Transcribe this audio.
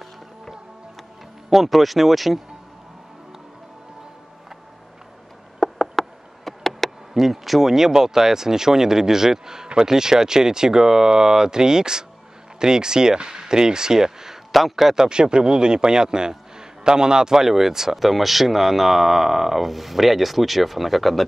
Он прочный очень. Ничего не болтается, ничего не дребезжит. В отличие от Chery Tiggo 3X, 3XE, 3XE, там какая-то вообще приблуда непонятная. Там она отваливается. Эта машина, она в ряде случаев, она как одна.